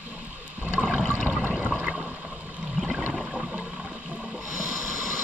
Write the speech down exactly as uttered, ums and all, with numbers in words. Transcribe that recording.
(no speech)